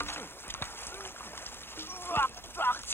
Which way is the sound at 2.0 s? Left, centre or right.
Left.